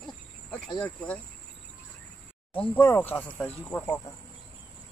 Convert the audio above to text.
还看起来乖。黄瓜儿还是在一锅好看。